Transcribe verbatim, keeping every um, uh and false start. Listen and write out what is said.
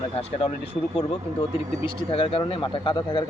আমরা ঘাস কাটা অলরেডি শুরু করব, কিন্তু অতিরিক্ত বৃষ্টি থাকার কারণে, মাঠে কাদা থাকার।